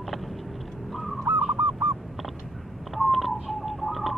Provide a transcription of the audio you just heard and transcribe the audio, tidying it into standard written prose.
(no speech)